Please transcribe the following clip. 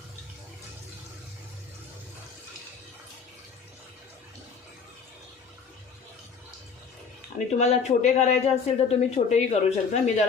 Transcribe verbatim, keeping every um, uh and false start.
आणि तुम्हाला छोटे करायचे असतील तर तुम्ही छोटेही करू शकता. मी जरा.